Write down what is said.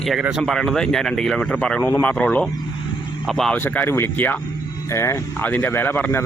ഏകദേശം പറയണത് ഞാൻ 2 കിലോമീറ്റർ പറയണമെന്ന് മാത്രമേ ഉള്ളൂ. അപ്പോൾ ആവശ്യക്കാർ വിളിക്കുക. അതിന്റെ വില പറഞ്ഞത്.